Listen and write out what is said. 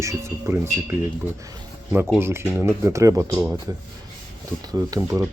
В принципі, якби на кожухі не треба трогати. Тут температура.